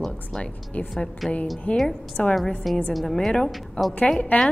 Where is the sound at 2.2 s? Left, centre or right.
Left.